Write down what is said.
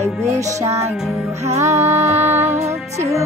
I wish I knew how to.